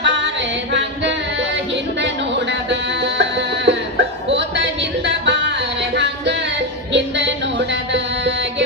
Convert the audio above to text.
ಬಾರದಂಗ ಹಿಂದ ನೋಡದ, ಹೋತ ಹಿಂದ ಬಾರದಂಗ ಹಿಂದ ನೋಡದ.